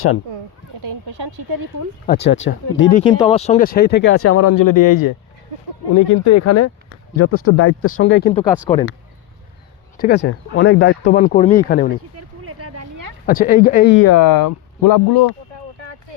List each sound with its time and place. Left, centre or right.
0.8 s a sound: right
2.0 s speech: left
3.0 s speech: centre; by 5.1 s left
5.9 s speech: left
8.2 s speech: centre
8.4 s speech: centre
10.0 s speech: left
12.1 s a sound: right
13.2 s speech: left
14.3 s speech: left